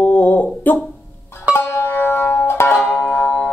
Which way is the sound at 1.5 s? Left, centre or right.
Left.